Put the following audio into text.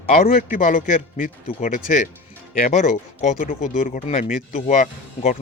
আরও একটি বালকের মৃত্যু ঘটেছে। এবারও কতটুকু দুর্ঘটনায় মৃত্যু হওয়া ঘটনা।